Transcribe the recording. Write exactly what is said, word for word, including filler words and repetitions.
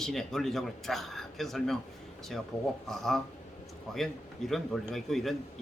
논리적으로 쫙 해서 설명 제가 보고, 아하, 과연 이런 논리가 있고 이런.